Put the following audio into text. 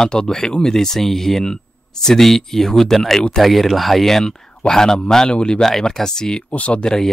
Dhammaantood waxay u midaysan yihiin sidii Yahuuddan ay u taageeri lahaayeen, waxaana maalin weliba ay markaasi u soo dirayaan.